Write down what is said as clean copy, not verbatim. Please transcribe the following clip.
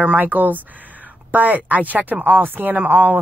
Michaels. But I checked them all, scanned them all.